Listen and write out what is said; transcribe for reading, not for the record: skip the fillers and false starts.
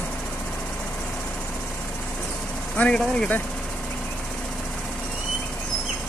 അങ്ങനെ കിട്ടെ, അങ്ങനെ കിട്ടെ.